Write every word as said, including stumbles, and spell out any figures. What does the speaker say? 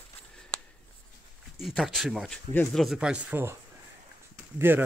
I tak trzymać. Więc drodzy Państwo, bierę.